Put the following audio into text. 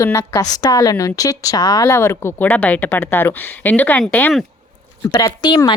కష్టాల నుంచి చాలా వరకు కూడా బయటపడతారు. ఎందుకంటే ప్రతి